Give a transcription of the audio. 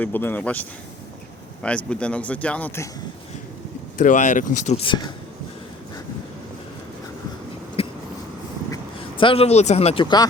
Будинок, бачите? Весь будинок затягнутий. Триває реконструкція. Це вже вулиця Гнатюка.